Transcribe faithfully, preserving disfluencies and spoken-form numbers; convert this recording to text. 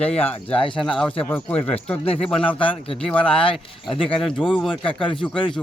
જાય છે ને આવશે, પણ કોઈ રસ્તો જ નથી બનાવતા. કેટલી વાર આયા અધિકારીઓ, જોયું કે કરીશું કરીશું.